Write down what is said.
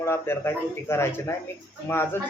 आपल्याला काही त्रुटी करायची नाही. मी माझं.